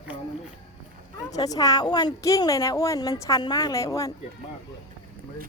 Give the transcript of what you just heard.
ช้าๆอ้วนกิ้งเลยนะอ้วน มันชันมากเลยอ้วน เจ็บมากด้วยไม่ได้